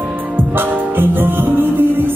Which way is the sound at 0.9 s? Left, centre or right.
Right.